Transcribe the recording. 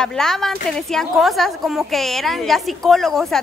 Hablaban, te decían cosas como que eran ya psicólogos, o sea,